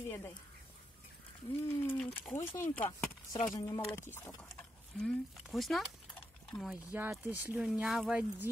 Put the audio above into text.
Ведай. Вкусненько. Сразу не молотись только. Вкусно? Моя ты слюнявая.